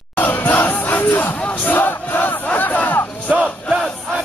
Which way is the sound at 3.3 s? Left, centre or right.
Centre.